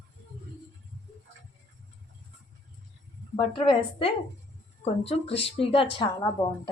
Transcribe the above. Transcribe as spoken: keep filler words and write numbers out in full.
Butter వేస్తే కొంచెం క్రిస్పీగా చాలా బాగుంటాయి.